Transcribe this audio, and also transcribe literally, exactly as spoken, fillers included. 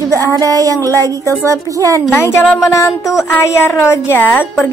Juga ada yang lagi kesepian nih. Sang calon menantu Ayah Rojak pergi.